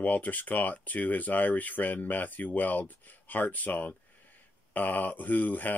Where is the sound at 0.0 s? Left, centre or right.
Left.